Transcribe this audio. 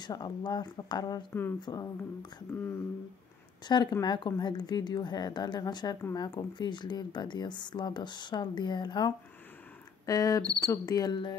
شاء الله. فقررت نشارك معكم هذا الفيديو هذا اللي غنشارك معكم فيه جليلبه ديال الصلاة بالشال ديالها بالثوب ديال.